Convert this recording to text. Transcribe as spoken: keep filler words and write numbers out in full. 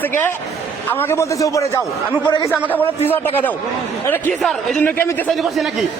থেকে আমাকে বলতেছে উপরে যাও, আমি উপরে গেছি, আমাকে বলে ত্রিশ হাজার টাকা দাও। এটা কি স্যার? এই জন্য কি আমি দেশাই করছি নাকি?